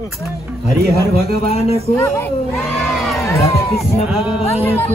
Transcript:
हरिहर भगवानको, राधाकृष्ण भगवानको।